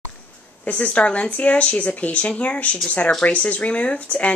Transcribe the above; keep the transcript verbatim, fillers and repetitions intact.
This is Darlencia. She's a patient here. She just had her braces removed, and